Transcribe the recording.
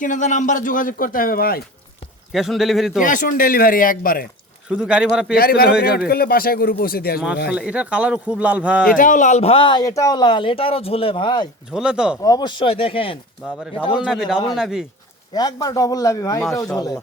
স্ক্রিনে নাম্বারে যোগাযোগ করতে হবে ভাই। Cash on delivery তো? Cash on delivery একবারে। শুধু গাড়ি ভাড়া পে করলে গাড়ি ভাড়া পেমেন্ট হয়ে যাবে। করলে বাসায় গরু পৌঁছে দিয়ে আসবে ভাই। মাশাআল্লাহ, এটার কালারও খুব লাল ভাই। এটাও লাল ভাই, এটাও লাল, এটারও ঝোলে ভাই। ঝোলে তো? অবশ্যই দেখেন। বাবারে, ডাবল নাভি, ডাবল নাভি। একবার ডবল লাভি ভাই, এটাও ঝোলে। মাশাআল্লাহ।